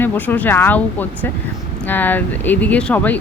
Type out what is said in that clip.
বসে বসে আউ করছে। আর এদিকে সবাই।